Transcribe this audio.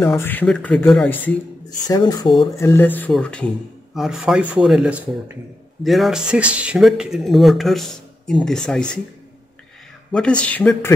Of Schmitt trigger IC 74LS14 or 54LS14. There are 6 Schmitt inverters in this IC. What is Schmitt trigger?